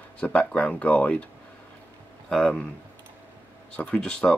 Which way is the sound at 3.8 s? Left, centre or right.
Centre.